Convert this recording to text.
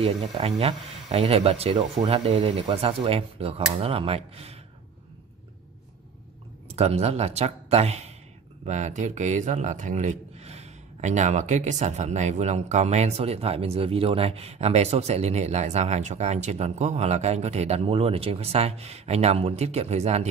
Nhé các anh nhé. Anh có thể bật chế độ Full HD lên để quan sát giúp em. Lửa khò rất là mạnh, cầm rất là chắc tay và thiết kế rất là thanh lịch. Anh nào mà kết cái sản phẩm này vui lòng comment số điện thoại bên dưới video này, Ambe Shop sẽ liên hệ lại giao hàng cho các anh trên toàn quốc, hoặc là các anh có thể đặt mua luôn ở trên website. Anh nào muốn tiết kiệm thời gian thì